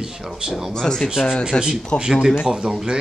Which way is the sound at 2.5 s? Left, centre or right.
Centre.